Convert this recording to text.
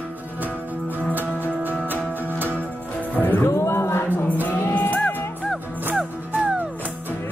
ไม่รู้ว่าวันพรุ่งนี้